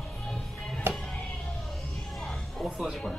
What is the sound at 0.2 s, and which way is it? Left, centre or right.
Music, centre.